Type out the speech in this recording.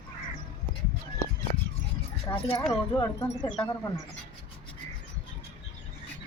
కాటిగా రోజు అడుగుతుంది తింటాకనుకున్నాను.